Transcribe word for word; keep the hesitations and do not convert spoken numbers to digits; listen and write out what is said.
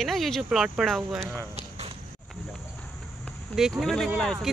ना ये जो प्लॉट पड़ा हुआ है, देखने में।